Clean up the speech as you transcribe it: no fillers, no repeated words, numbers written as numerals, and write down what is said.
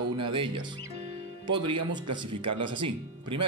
Una de ellas. Podríamos clasificarlas así. Primero,